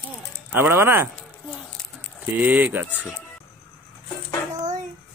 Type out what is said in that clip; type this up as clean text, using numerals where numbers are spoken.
আর বাড়াবা না? ঠিক আছে।